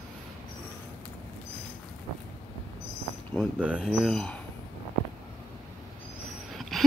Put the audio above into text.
What the hell?